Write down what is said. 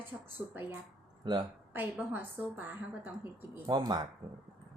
ช็อกสุดประหยัด เหรอ ไปบ่ฮอดโซบาเฮาก็ต้องเฮ็ดกินเอง หัวหมาก